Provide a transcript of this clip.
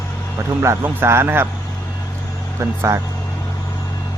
ปทุมราชวงศานะครับ เพิ่นฝาก